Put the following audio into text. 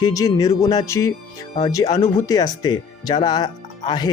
ही जी निर्गुणाची जी अनुभूती असते, ज्याला आहे.